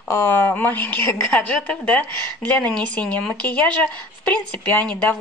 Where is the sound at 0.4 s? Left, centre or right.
Left.